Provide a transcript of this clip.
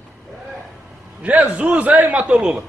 Jesus aí, Motolula.